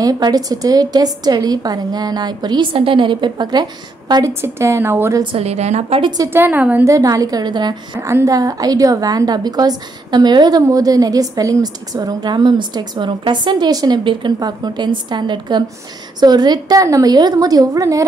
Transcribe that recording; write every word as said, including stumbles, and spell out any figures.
படிச்சுட்டு டெஸ்ட் எழுதி பாருங்கள். நான் இப்போ ரீசெண்டாக நிறைய பேர் பார்க்குறேன், படிச்சுட்டேன் நான் ஓரல் சொல்லிடுறேன், நான் படிச்சுட்டேன் நான் வந்து நாளைக்கு எழுதுறேன், அந்த ஐடியா வேண்டாம். Because நம்ம எழுதும் போது நிறைய ஸ்பெல்லிங் மிஸ்டேக்ஸ் வரும், கிராமர் மிஸ்டேக்ஸ் வரும், ப்ரெசன்டேஷன் எப்படி இருக்குன்னு பார்க்கணும் டென்த் ஸ்டாண்டர்டுக்கு. ஸோ ரிட்டன் நம்ம எழுதும் போது எவ்வளோ நேரம்.